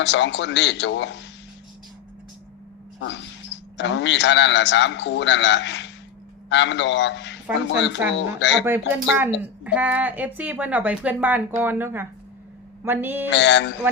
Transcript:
มันสองคนดิโจ แต่มันมีเท่านั้นล่ะสามคู่นั่นล่ะ หามันออก ฟัน มันบ่มี สั้นๆเนาะ ผู้ใด เอาไปเพื่อนบ้านหา FC เพิ่นเอาไปเพื่อนบ้านก่อนเนาะค่ะ วันนี้ แม่น วัน